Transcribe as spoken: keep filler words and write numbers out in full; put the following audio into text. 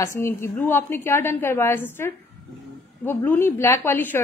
यास्मीन की। ब्लू आपने क्या डन करवाया सिस्टर? वो ब्लू नहीं, ब्लैक वाली शर्ट।